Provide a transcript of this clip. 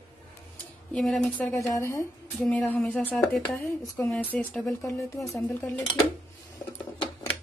ये मेरा मिक्सर का जार है जो मेरा हमेशा साथ देता है। इसको मैं ऐसे स्टेबल कर लेती हूँ, असेंबल कर लेती हूँ।